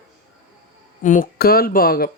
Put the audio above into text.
മുക്കാൽ ഭാഗം.